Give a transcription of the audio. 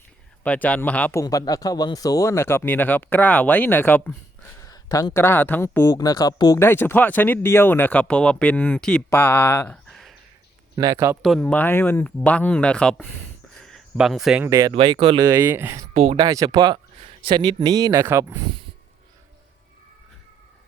พระอาจารย์มหาพงษ์พันธ์อัควังโสนะครับนี่นะครับ กล้าไว้นะครับ ทั้งกล้าทั้งปลูกนะครับ ปลูกได้เฉพาะชนิดเดียวนะครับ เพราะว่าเป็นที่ป่า นะครับ ต้นไม้มันบังนะครับ บังแสงแดดไว้ก็เลยปลูกได้เฉพาะชนิดนี้นะครับ